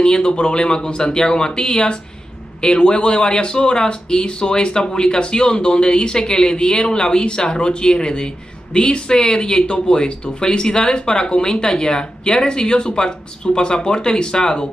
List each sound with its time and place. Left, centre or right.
0.0 s speech: left